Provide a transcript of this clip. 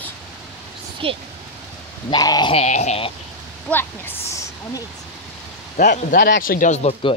Skin. Blackness on the inside. That actually does look good.